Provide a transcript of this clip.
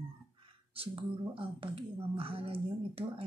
Siguro ang pagmamahalan niyong ito ay